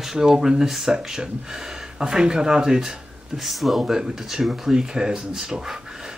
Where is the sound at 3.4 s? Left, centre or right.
Centre.